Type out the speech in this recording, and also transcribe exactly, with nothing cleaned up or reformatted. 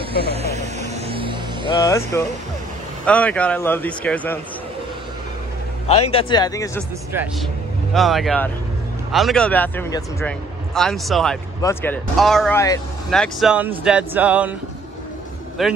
Oh, that's cool. Oh my god, I love these scare zones. I think that's it. I think it's just the stretch. Oh my god. I'm gonna go to the bathroom and get some drink. I'm so hyped. Let's get it. All right, next zone's dead zone. There's